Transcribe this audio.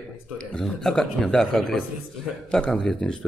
История. Да, конкретная история.